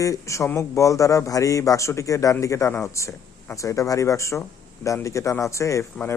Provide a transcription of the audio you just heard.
সম্মুখ বল দ্বারা ভারী বাক্সটিকে ডান দিকে টানা হচ্ছে। আচ্ছা, এটা ভারী বাক্স, ডান দিকে টানা হচ্ছে, এফ মানে।